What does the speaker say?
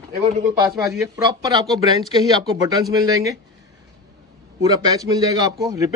एक बार बिल्कुल पास में आ जाइए। प्रॉपर आपको ब्रांड्स के ही आपको बटन्स मिल जाएंगे, पूरा पैच मिल जाएगा आपको।